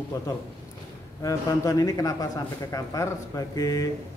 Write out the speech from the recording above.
Botol. Bantuan ini kenapa sampai ke Kampar sebagai